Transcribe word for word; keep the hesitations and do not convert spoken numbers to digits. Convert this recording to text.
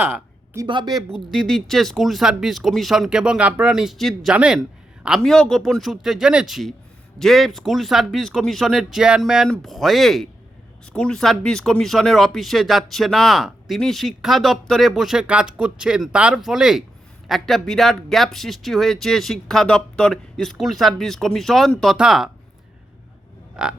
কিভাবে বুদ্ধি দিচ্ছে স্কুল সার্ভিস কমিশনকে। এবং আপনারা নিশ্চিত জানেন, আমিও গোপন সূত্রে জেনেছি যে স্কুল সার্ভিস কমিশনের চেয়ারম্যান ভয়ে স্কুল সার্ভিস কমিশনের অফিসে যাচ্ছে না, তিনি শিক্ষা দপ্তরে বসে কাজ করছেন। তার ফলে একটা বিরাট গ্যাপ সৃষ্টি হয়েছে শিক্ষা দপ্তর, school service commission তথা।